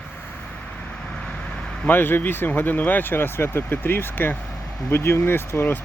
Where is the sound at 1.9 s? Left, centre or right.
Left.